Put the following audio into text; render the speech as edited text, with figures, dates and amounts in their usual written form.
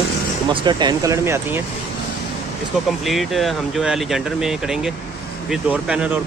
Mustard tan colour में आती हैं। इसको कंप्लीट हम जो है लीजेंडर में करेंगे with door panel और।